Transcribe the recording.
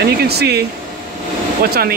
And you can see what's on the